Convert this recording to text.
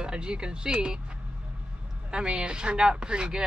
As you can see, I mean, it turned out pretty good.